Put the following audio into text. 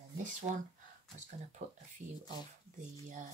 And this one, I was going to put a few of the